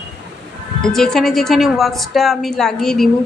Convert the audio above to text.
যেখানে যেখানে ওয়াক্সটা আমি লাগিয়ে রিমুভ।